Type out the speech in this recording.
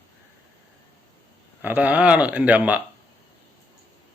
അതാണ് എന്റെ അമ്മ.